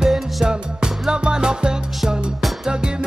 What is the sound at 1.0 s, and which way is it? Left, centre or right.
Music, right.